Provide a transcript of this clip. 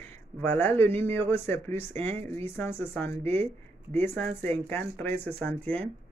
Voilà, le numéro, c'est +1 862 250 13 61.